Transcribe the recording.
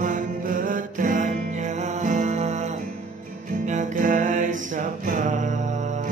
Bertanya ngagai sapa.